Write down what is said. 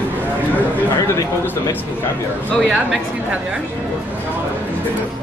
I heard that they call this the Mexican caviar. Oh yeah, Mexican caviar.